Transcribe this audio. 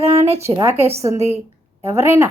చిరాకేస్తుంది. ఎవరైనా.